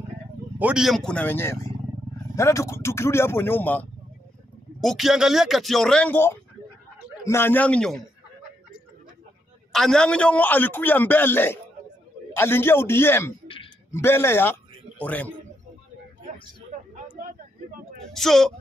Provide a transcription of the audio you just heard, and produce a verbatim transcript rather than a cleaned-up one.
O D M kuna wenyewe. Na hata tukirudi hapo nyuma, ukiangalia kati ya Orengo na Anyang' Nyong'o, Anyang' Nyong'o alikuja mbele, aliingia O D M mbele ya Orengo. So.